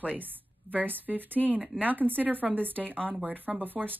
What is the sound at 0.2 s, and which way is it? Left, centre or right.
Speech, right.